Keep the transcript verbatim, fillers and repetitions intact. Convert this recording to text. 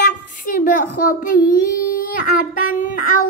يكسب خطيئة أو.